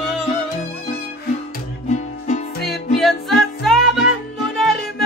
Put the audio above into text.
Si piensas abandonarme.